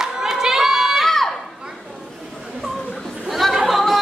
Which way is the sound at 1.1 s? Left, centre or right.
Centre.